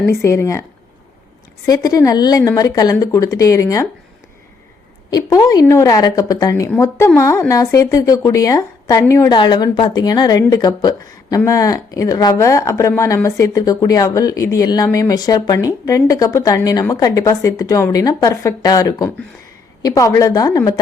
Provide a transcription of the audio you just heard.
தண்ணி சேருங்க. சேர்த்துட்டு நல்லா இந்த மாதிரி கலந்து கொடுத்துட்டே இருங்க. இப்போது இன்னொரு அரை கப்பு தண்ணி. மொத்தமாக நான் சேர்த்துருக்கக்கூடிய தண்ணியோட அளவுன்னு பார்த்தீங்கன்னா 2 கப்பு. நம்ம இது ரவை அப்புறமா நம்ம சேர்த்துருக்கக்கூடிய அவல் இது எல்லாமே மெஷர் பண்ணி 2 கப்பு தண்ணி நம்ம கண்டிப்பாக சேர்த்துட்டோம் அப்படின்னா பர்ஃபெக்டாக இருக்கும். இப்போ அவ்வளோதான். நம்ம